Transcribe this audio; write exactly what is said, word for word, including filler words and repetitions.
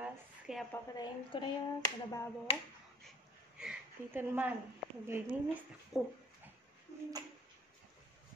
Kaya papatayin ko na yun sa lababo. Dito naman, maglilinis ako.